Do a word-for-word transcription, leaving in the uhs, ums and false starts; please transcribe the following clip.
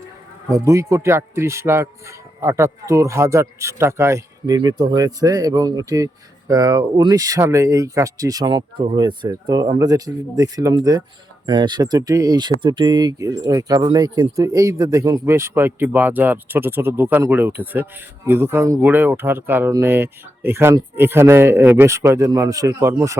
দুই কোটি আটত্রিশ লাখ আটাত্তর হাজার টাকায় নির্মিত হয়েছে এবং এটি উনিশ সালে এই কাজটি সমাপ্ত হয়েছে। তো আমরা যেটি দেখছিলাম যে আহ, সেতুটি, এই সেতুটি কারণেই কিন্তু এই যে দেখুন বেশ কয়েকটি বাজার, ছোট ছোট দোকান গড়ে উঠেছে। এই দোকান গড়ে ওঠার কারণে এখান এখানে আহ, বেশ কয়েকজন মানুষের কর্ম।